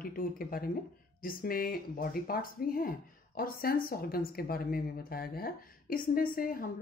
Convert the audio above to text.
Tour के बारे में, जिसमें बॉडी पार्ट्स भी हैं और सेंस ऑर्गन्स के बारे में भी बताया गया है। इसमें से हम।